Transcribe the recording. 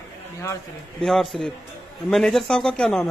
Bihar Sharif. Bihar Sharif. Manager साहब का क्या नाम है?